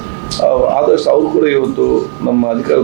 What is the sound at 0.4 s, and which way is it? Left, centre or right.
Speech, right.